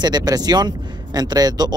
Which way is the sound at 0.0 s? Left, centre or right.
Centre.